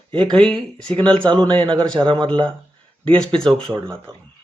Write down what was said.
एकही सिग्नल चालू नाही नगर शहरामधला, DSP चौक सोडला तर.